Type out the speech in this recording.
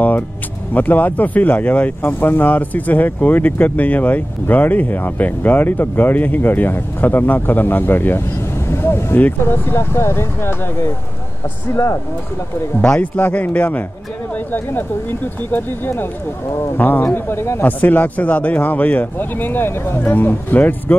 और मतलब आज तो फील आ गया भाई, अपन आरसी से है, कोई दिक्कत नहीं है भाई। गाड़ी है यहाँ पे, गाड़ी तो गाड़ियाँ ही गाड़ियाँ हैं, खतरनाक खतरनाक गाड़ियाँ हैं। एक तो 80 लाख का रेंज में आ जाएगा ये। 80 लाख? हाँ, 80 लाख पड़ेगा। 22 लाख है इंडिया में। इंडिया में 22 लाख है ना, तो इंटू 3 कर लीजिए ना उसको। हाँ, पड़ेगा ना। 80 लाख से ज़्यादा ही, हाँ वही है। बहुत ही महंगा है नेपाल। Let's go.